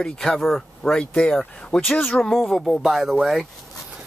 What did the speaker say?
Cover right there, which is removable, by the way.